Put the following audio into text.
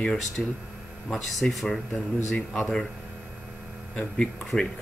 You're still much safer than losing other big credit.